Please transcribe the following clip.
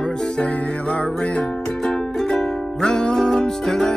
For sale or rent. Rooms to let.